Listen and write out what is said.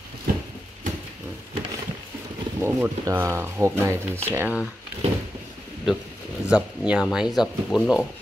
Mỗi một hộp này thì sẽ được dập, nhà máy dập 4 lỗ.